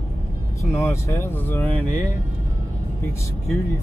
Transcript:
Some nice houses around here. Big security.